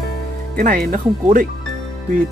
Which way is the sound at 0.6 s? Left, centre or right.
Right.